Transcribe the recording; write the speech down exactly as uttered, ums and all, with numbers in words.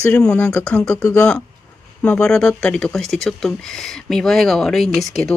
つるもなんか間隔がまばらだったりとかして、ちょっと見栄えが悪いんですけど。